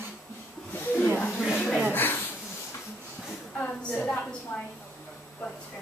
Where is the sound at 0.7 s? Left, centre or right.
Left.